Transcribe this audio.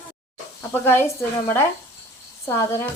അപ്പോൾ ഗൈസ്, നമ്മുടെ സാധനം.